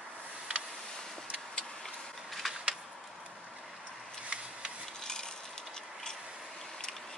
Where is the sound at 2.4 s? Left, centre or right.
Centre.